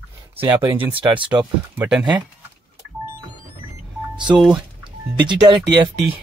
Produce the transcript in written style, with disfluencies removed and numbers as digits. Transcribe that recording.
सो यहाँ पर engine start stop button है। So digital TFT।